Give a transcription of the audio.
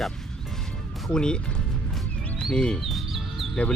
กับ คู่นี้ นี่